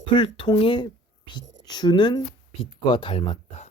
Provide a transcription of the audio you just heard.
풀통에 비추는 빛과 닮았다.